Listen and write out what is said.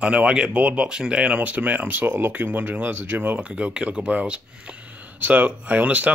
I know I get bored Boxing Day, and I must admit, I'm sort of looking, wondering, well, there's a gym open, I could go kill a couple of hours. So I understand.